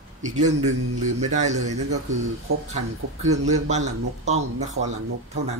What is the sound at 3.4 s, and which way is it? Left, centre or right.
Speech, centre.